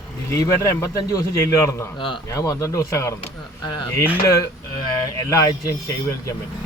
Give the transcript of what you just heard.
ദിലീപേട്ടൻ 85 ദിവസം ജയിലിൽ കിടന്ന, ഞാൻ 12 ദിവസം കിടന്നു. ജയിലില് എല്ലാ ആഴ്ചയും സേവ് കളിക്കാൻ പറ്റും.